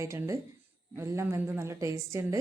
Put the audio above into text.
ആയിട്ടുണ്ട്. എല്ലാം വെന്ത് നല്ല ടേസ്റ്റ് ഉണ്ട്.